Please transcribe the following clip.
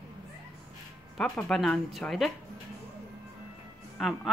Papa bananicu, ajde. Am.